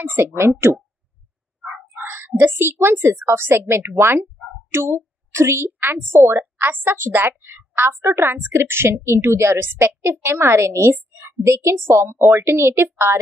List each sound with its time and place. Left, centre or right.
0.0 s a woman's voice: right
1.6 s crow: centre
1.9 s a woman's voice: right
5.7 s a woman's voice: right
12.0 s speech: right
12.4 s a woman's voice: right